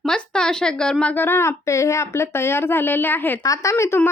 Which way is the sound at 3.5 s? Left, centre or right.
Left.